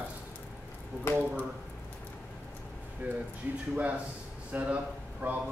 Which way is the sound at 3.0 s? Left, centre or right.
Right.